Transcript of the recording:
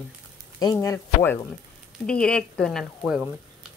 En el juego, directo en el juego.